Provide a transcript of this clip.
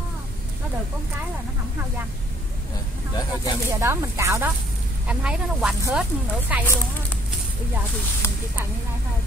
Nó được con cái là nó không hao dăm. Để hao dăm. Bây giờ đó mình cạo đó, em thấy nó hoành hết nửa cây luôn á. Bây giờ thì mình chỉ cần như đây thôi.